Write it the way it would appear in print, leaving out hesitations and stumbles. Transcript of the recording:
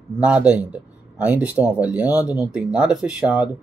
Nada ainda. Ainda estão avaliando, não tem nada fechado.